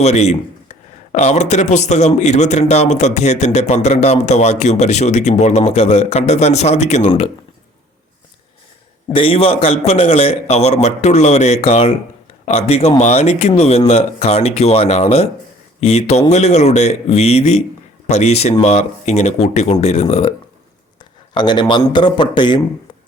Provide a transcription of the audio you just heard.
വരെയും ആവർത്തന പുസ്തകം 22-ാമത്തെ അധ്യായത്തിന്റെ 12-ാമത്തെ വാക്യവും പരിശോധിക്കുമ്പോൾ നമുക്കത് കണ്ടെത്താൻ സാധിക്കുന്നുണ്ട്. ദൈവ കൽപ്പനകളെ അവർ മറ്റുള്ളവരെക്കാൾ അധികം മാനിക്കുന്നുവെന്ന് കാണിക്കുവാനാണ് ഈ തൊങ്ങലുകളുടെ വീതി പരീശന്മാർ ഇങ്ങനെ കൂട്ടിക്കൊണ്ടിരുന്നത്. അങ്ങനെ മന്ത്രപ്പട്ടയും